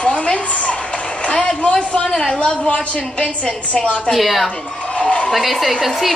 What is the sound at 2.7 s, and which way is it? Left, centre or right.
Speech, left.